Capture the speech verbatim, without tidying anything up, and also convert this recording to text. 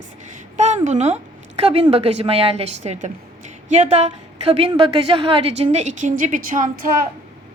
Ben bunu kabin bagajıma yerleştirdim. Ya da kabin bagajı haricinde ikinci bir çanta.